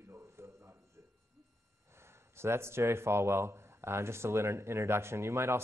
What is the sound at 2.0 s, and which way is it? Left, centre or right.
A man's voice, right.